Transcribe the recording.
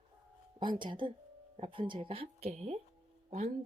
왕자는 라푼젤과 함께 왕.